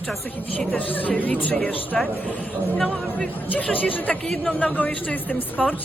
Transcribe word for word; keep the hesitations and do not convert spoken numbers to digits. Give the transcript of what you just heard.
Czasach i dzisiaj też się liczy jeszcze. No, cieszę się, że tak jedną nogą jeszcze jestem w sporcie.